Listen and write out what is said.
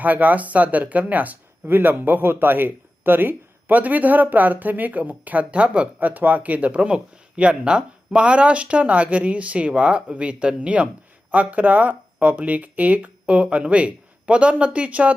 भागास सादर करण्यास विलंब होत आहे. तरी पदवीधर प्राथमिक मुख्याध्यापक अथवा केंद्रप्रमुख यांना महाराष्ट्र नागरी सेवा वेतन नियम 11/1 अ अन्वये पदोन्नतीच्या.